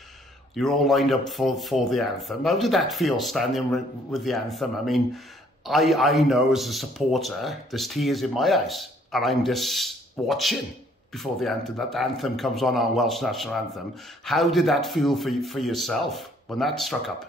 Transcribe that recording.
You're all lined up for the anthem. How did that feel, standing with the anthem? I mean, I know as a supporter, there's tears in my eyes, and I'm just watching before the anthem, that the anthem comes on, our Welsh national anthem. How did that feel for yourself when that struck up?